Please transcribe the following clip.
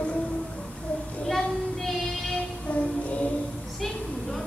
Lande. Lande. Sing. Don't.